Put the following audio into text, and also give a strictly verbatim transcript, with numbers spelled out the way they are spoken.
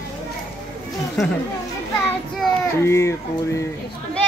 खीर पूरी।